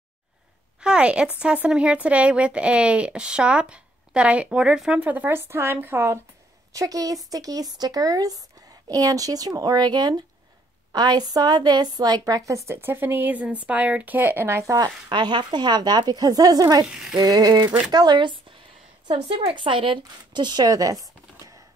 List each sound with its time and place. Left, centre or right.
0.7 s a sound: centre
1.4 s speech: centre
5.0 s speech: right
6.7 s a woman's voice: right
12.8 s speech: right
15.0 s a woman's voice: right
16.9 s speech: centre
17.2 s speech: right
17.9 s speech: right